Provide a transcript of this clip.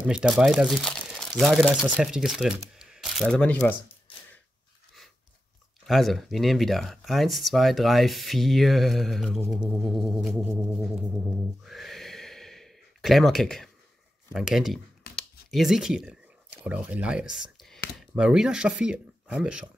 Mich dabei, dass ich sage, da ist was Heftiges drin. Ich weiß aber nicht was. Also, wir nehmen wieder 1, 2, 3, 4. Claymore Kick. Man kennt ihn. Ezekiel oder auch Elias. Marina Shafir haben wir schon.